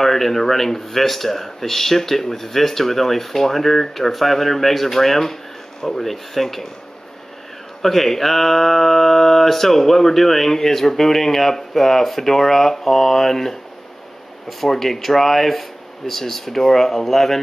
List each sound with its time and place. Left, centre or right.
0.0 s speech: centre
7.8 s speech: centre
14.7 s speech: centre